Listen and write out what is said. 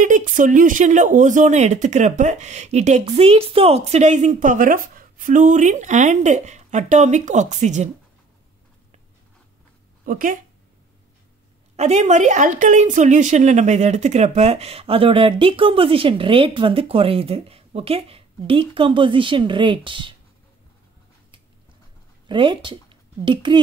Acidic சொல்யூஷனில் ஓசோனை எடுத்துக்கிறப்ப it exceeds the oxidising power of fluorine and atomic oxygen. Okay, அதே மாதிரி alkaline சொல்யூஷனில் நம்ம இதை எடுத்துக்கிறப்ப அதோட டீகம்போசிஷன் ரேட் வந்து குறையுது. Okay, decomposition rate decrease.